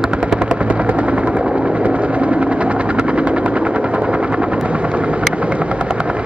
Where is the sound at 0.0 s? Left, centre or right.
Right.